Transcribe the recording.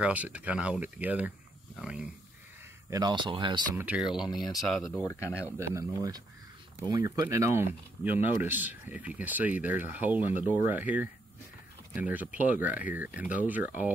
Across it to kind of hold it together. I mean, it also has some material on the inside of the door to kind of help deaden the noise. But when you're putting it on, you'll notice, if you can see, there's a hole in the door right here, and there's a plug right here, and those are all